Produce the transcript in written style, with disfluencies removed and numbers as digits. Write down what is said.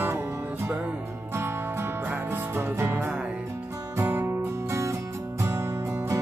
Always burns the brightest for the light.